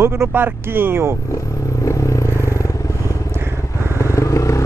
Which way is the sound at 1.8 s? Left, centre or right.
Left.